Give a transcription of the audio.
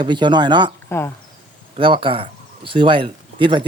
ไปเขียวน้อยเนาะ ค่ะ แต่ว่าก็ซื้อไว้ติดไว้